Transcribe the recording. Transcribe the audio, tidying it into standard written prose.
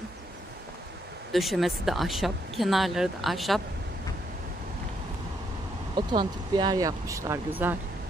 Döşemesi de ahşap, kenarları da ahşap. Otantik bir yer yapmışlar, güzel.